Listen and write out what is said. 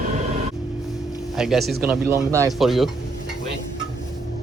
I guess it's gonna be long night for you.